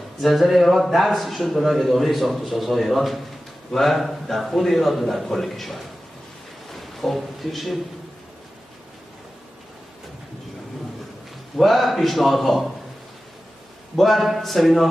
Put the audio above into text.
زلزله هرات درسی شد برای ادامه ساخت و سازهای هرات و در خود هرات و در کل کشور. خب تیر شیم. و پیشنهادها. باید سمینارها.